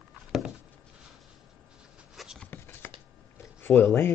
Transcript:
Foil land.